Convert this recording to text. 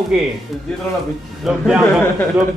Che Dietro la pettina. Dobbiamo.